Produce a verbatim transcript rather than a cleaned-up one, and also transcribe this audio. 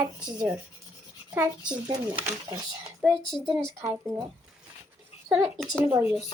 Kalp çiziyorum. Kalp çizdim mi arkadaşlar? Böyle çizdiniz kalbini. Sonra içini boyuyorsunuz.